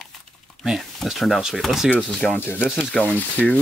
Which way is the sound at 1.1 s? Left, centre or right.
Centre.